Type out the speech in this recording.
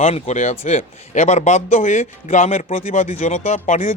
করে আছে। এবার বাধ্য হয়ে গ্রামের প্রতিবাদী জনতা পানীয়।